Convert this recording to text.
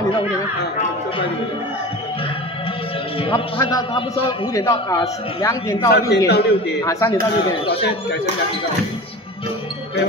点到5点吗？啊，这拜六。他不说5点到啊，2点到6点。 3点到6点。啊，3点到6点。我现在改成2点到5点。可以。